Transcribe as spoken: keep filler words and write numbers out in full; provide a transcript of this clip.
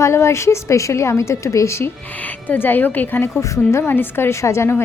ভালোবাসি, স্পেশালি আমি তো একটু বেশি। তো যাই হোক, এখানে খুব সুন্দর মানিস্কারে সাজানো হয়েছে।